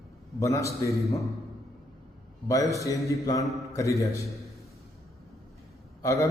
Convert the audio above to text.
બનાસ ડેરીમાં bio CNG plant કરી રહ્યા છીએ. આગામી